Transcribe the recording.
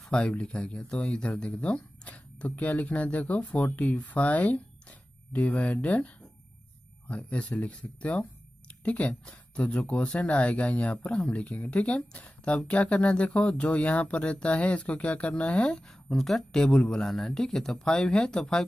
5 लिखा गया। तो इधर देख दो, तो क्या लिखना है देखो 45 डिवाइडेड 5 ऐसे लिख सकते हो, ठीक है। तो जो क्वोशेंट आएगा यहाँ पर हम लिखेंगे, ठीक है। तो अब क्या करना है देखो, जो यहाँ पर रहता है इसको क्या करना है, उनका टेबल बुलाना है, ठीक है। तो 5 है तो 5।